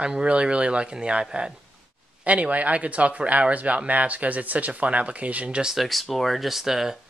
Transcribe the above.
I'm really, really liking the iPad. Anyway, I could talk for hours about Maps because it's such a fun application just to explore, just to